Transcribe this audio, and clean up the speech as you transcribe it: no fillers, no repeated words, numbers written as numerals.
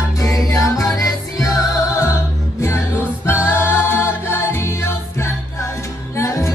Que ya amaneció, ya los pajarillos cantan, la luna.